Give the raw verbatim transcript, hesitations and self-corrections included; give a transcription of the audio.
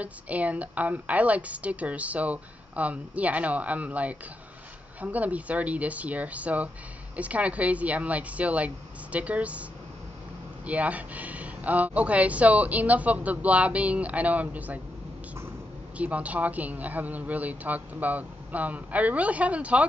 And um, I like stickers, so um, yeah, I know I'm like, I'm gonna be thirty this year, so it's kinda crazy. I'm like still like stickers. Yeah. Uh, okay, so enough of the blabbing. I know I'm just like keep on talking. I haven't really talked about, um, I really haven't talked.